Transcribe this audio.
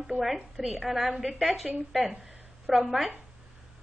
2 and 3, and I am detaching 10 from my